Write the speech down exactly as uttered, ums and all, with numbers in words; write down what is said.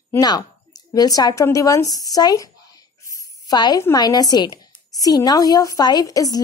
Now we'll start from the one side. five minus eight. See, now here five is